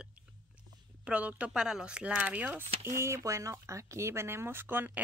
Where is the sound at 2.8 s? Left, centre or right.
Right.